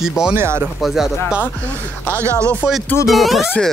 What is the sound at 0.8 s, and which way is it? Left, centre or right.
Speech, centre.